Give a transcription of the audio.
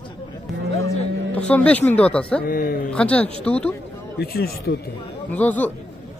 95 000 деп атасыз, э? Канчанчы тууту? Үчүнчү тууту. Музоосу?